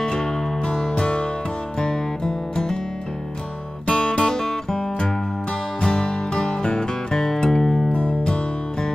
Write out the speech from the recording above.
(no speech)